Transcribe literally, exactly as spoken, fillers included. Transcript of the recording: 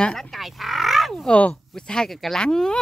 ร่างกายทาง โอ้ผู้ชายก็กำลัง